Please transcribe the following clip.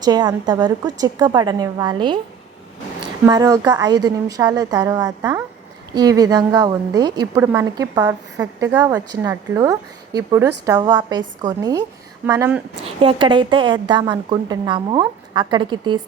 అంతవరకు చిక్కబడనివ్వాలి. మరొక 5 నిమిషాల తర్వాత ఈ విధంగా ఉంది. ఇప్పుడు మనకి పర్ఫెక్ట్గా వచ్చినట్లు. ఇప్పుడు స్టవ్ ఆపేసుకొని మనం ఎక్కడైతే వేద్దాం అనుకుంటున్నామో అక్కడికి.